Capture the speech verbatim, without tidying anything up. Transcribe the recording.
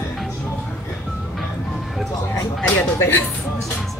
ありがとうございます。はい、ありがとうございます。